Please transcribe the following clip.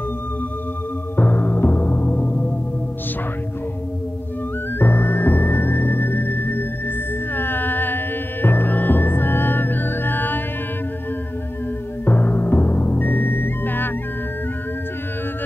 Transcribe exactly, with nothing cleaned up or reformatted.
Cycles of life. Back to the